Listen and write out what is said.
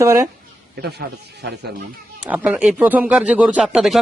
পারে? এটা 4.5 মণ। আপনার এই প্রথমকার যে গরু চারটা দেখলাম।